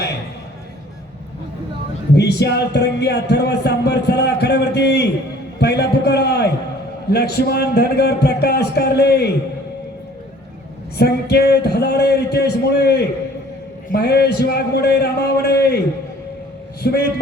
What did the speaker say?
विशाल तरंगी, अथर्व सांबर, चला आखाड्यावरती. पहिला पुकार आहे. लक्ष्मण धनगर, प्रकाश कारले, संकेत हजारे, रितेश मुळे, महेश वाघमोडे, रामावणे, सुमित.